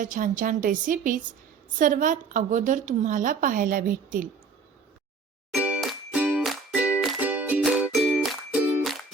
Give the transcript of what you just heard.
छान छान रेसिपीज सर्वात अगोदर तुम्हाला पाहायला भेटतील.